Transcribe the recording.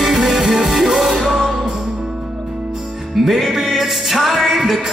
If you're gone, maybe it's time to.